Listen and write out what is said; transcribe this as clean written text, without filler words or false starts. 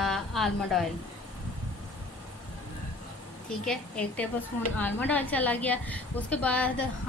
Almond oil, ठीक है, 1 tablespoon almond oil चला गया। उसके बाद।